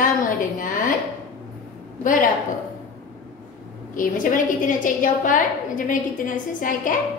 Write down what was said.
Sama dengan berapa? Okey, macam mana kita nak cari jawapan? Macam mana kita nak selesaikan?